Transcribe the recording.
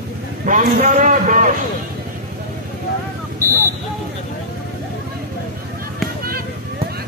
15-10।